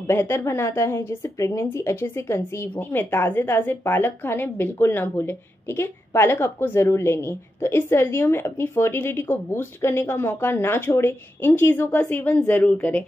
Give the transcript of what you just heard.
बेहतर बनाता है, जिससे प्रेगनेंसी अच्छे से कंसीव हो। में ताज़े ताज़े पालक खाने बिल्कुल ना भूलें, ठीक है। पालक आपको ज़रूर लेनी है। तो इस सर्दियों में अपनी फर्टिलिटी को बूस्ट करने का मौका ना छोड़ें, इन चीज़ों का सेवन ज़रूर करें।